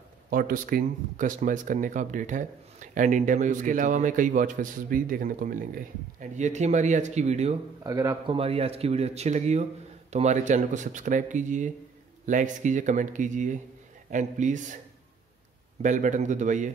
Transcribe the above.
Auto screen customise करने का update है। एंड इंडिया में उसके अलावा हमें कई वॉच फेसेस भी देखने को मिलेंगे। एंड ये थी हमारी आज की वीडियो। अगर आपको हमारी आज की वीडियो अच्छी लगी हो तो हमारे चैनल को सब्सक्राइब कीजिए, लाइक्स कीजिए, कमेंट कीजिए and please bell button को दबाइए।